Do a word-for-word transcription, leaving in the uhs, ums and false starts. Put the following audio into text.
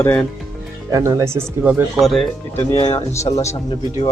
করেন, অ্যানালাইসিস কিভাবে করে, এটা নিয়ে ইনশাল্লাহ সামনে ভিডিও।